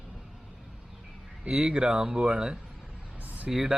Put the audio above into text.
ഈ ഗ്രാമ്പുവാണ് സീഡായി.